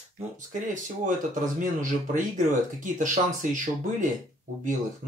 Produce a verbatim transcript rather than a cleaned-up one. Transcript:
Ну, скорее всего, этот размен уже проигрывает. Какие-то шансы еще были у белых.